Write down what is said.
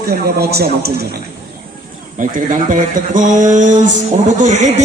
আমরা মঞ্চে আমন্ত্রণ জানাই। বাইকটাকে ডান পায়ে একটা ক্রস, অনবদ্য।